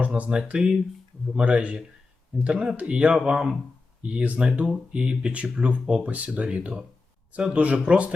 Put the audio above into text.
Можна знайти в мережі інтернет, і я вам її знайду і підчіплю в описі до відео. Це дуже просто.